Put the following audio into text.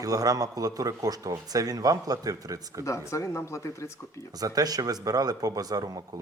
Кілограм макулатури коштував. Це він вам платив 30 копійок? Да, це він нам платив 30 копійок. За те, що ви збирали по базару макулатуру.